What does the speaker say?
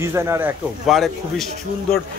Designer একেবারে খুবই সুন্দর।